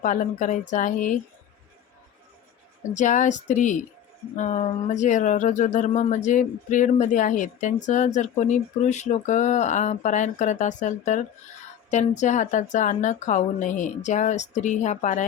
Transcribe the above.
पालन करायचं आहे. ज्या स्त्री म्हणजे रजोधर्म म्हणजे पिरियडमध्ये आहेत, त्यांचं जर कोणी पुरुष लोक पारायण करत असेल तर त्यांच्या हाताचं अन्न खाऊ नये. ज्या स्त्री ह्या पारायण.